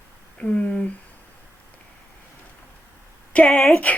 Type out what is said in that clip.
Cake.